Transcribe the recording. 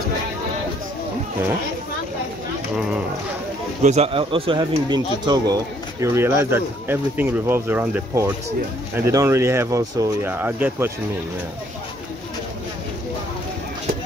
Okay. Because I also having been to Togo, you realize that everything revolves around the port, and they don't really have also, yeah, I get what you mean, yeah.